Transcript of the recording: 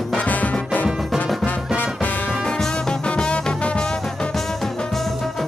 (no speech)